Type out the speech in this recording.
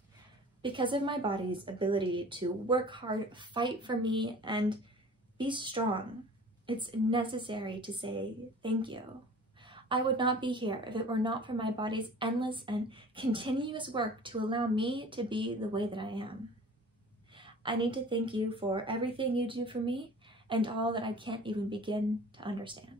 Because of my body's ability to work hard, fight for me, and be strong, it's necessary to say thank you. I would not be here if it were not for my body's endless and continuous work to allow me to be the way that I am. I need to thank you for everything you do for me and all that I can't even begin to understand.